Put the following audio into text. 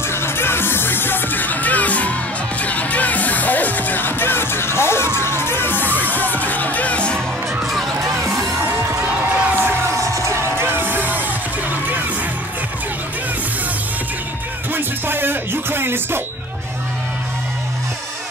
Twin Spitfire, Ukraine, let's go!